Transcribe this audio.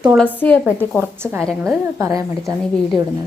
തുളസിയെ പറ്റി കുറച്ച് കാര്യങ്ങൾ പറയാൻ വേണ്ടിയിട്ടാണ് ഈ വീഡിയോ ഇടുന്നത്.